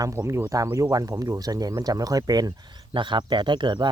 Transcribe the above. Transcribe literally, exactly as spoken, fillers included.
ามผมอยู่ตามอายุวันผมอยู่ส่วนใหญ่มันจะไม่ค่อยเป็นนะครับ แต่ถ้าเกิดว่า